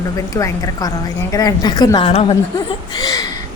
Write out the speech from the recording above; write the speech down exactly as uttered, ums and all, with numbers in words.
എനിക്ക് ഭയങ്കര കുറവാണ്. ഞങ്ങൾക്ക് രണ്ടാൾക്കും നാണം വന്നു.